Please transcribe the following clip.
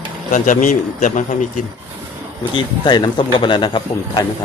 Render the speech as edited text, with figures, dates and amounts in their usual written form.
มันจะไม่ค่อยมีกลิ่น เมื่อกี้ใส่น้ำส้มเข้าไปแล้วนะครับ ผมถ่ายไม่ทัน